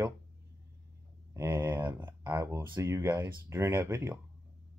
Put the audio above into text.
And I will see you guys during that video.